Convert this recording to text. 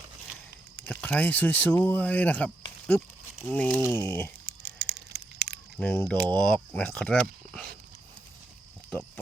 ตะไคร้สวยๆนะครับอึ๊บนี่ หนึ่งดอกนะครับ ต่อไป